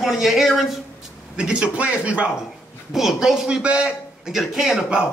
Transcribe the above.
Running your errands, then get your plans rerouted. Pull a grocery bag and get a can about it.